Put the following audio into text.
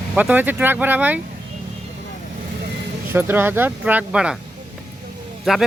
কত হয়েছে ট্রাক ভাড়া ভাই? 17,000 ট্রাক ভাড়া। যাবে।